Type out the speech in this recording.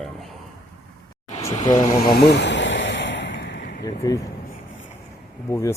Чекаємо на мир, який обов'язково.